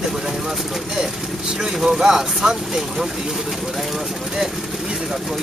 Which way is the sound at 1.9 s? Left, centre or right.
Right.